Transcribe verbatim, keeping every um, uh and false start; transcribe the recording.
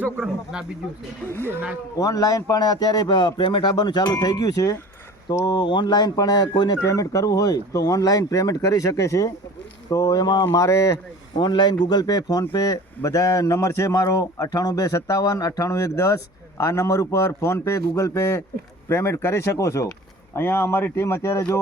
Online પણ અત્યારે payment આવવાનું ચાલુ થઈ ગયું છે, તો ઓનલાઈન પણ કોઈને પેમેન્ટ કરવું હોય તો ઓનલાઈન પેમેન્ટ કરી શકે છે. તો એમાં મારે online Google pay, PhonePe બધા નંબર છે મારો અઠ્ઠાણું બે સત્તાવન અઠ્ઠાણું એક દસ. આ નંબર ઉપર PhonePe, Google pay payment કરી શકો છો. અહીંયા અમારી ટીમ અત્યારે જો.